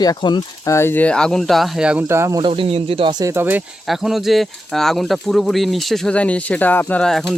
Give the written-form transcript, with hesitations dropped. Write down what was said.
এখন এই যে আগুনটা, এই আগুনটা মোটামুটি নিয়ন্ত্রিত আছে। তবে এখনও যে আগুনটা পুরোপুরি নিঃশেষ হয়ে যায়নি সেটা আপনারা এখন।